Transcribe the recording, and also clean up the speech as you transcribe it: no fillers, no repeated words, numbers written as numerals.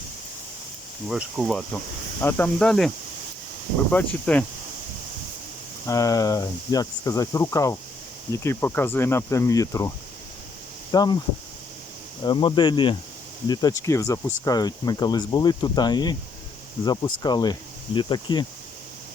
Важкувато. А там далі ви бачите, як сказати, рукав, який показує напрям вітру. Там моделі літачків запускають. Ми колись були тут і запускали літаки.